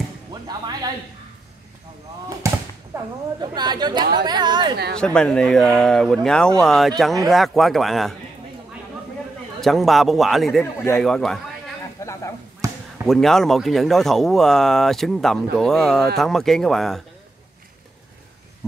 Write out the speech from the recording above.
Quỳnh thoải mái đi. Đúng rồi, cho chắc nó bé ơi. Set bài này Quỳnh Ngáo trắng rác quá các bạn à. Trắng 3-4 quả liên tiếp ghê quá các bạn. Quỳnh Ngáo là một trong những đối thủ xứng tầm của Thắng Mắt Kiếng các bạn à.